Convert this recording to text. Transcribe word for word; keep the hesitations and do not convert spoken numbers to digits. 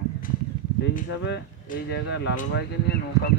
সেই হিসাবে এই জায়গায় লালভাইকে নিয়ে নৌকা।